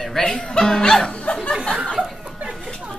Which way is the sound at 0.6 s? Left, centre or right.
Left.